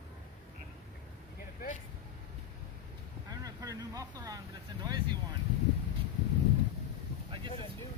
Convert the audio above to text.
You get it fixed? I don't know, I put a new muffler on, but it's a noisy one. I guess it's new.